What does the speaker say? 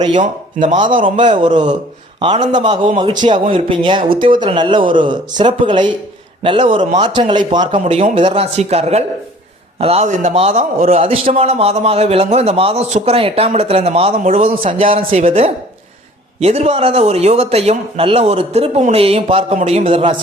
குறையும். இந்த மாதம் ரொம்ப ஒரு ஆனந்தமாகவும் மகிழ்ச்சியாகவும் இருப்பீங்க. உத்தியோகத்தில் நல்ல ஒரு சிறப்புகளை, நல்ல ஒரு மாற்றங்களை பார்க்க முடியும் மிதுனராசிக்காரர்கள். அதாவது இந்த மாதம் ஒரு அதிர்ஷ்டமான மாதமாக விளங்கும். இந்த மாதம் சுக்கிரன் 8ஆம் இடத்துல இந்த மாதம் முழுவதும் சஞ்சாரம் செய்வது எதிர்பாராத ஒரு யோகத்தையும் நல்ல ஒரு திருப்பு முனையையும் பார்க்க முடியும் மிதுனராசி.